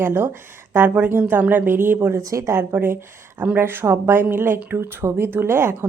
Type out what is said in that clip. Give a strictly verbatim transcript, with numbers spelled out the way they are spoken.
গেল। তারপরে কিন্তু আমরা বেরিয়ে পড়েছি। তারপরে আমরা সবাই মিলে একটু ছবি তুলে এখন।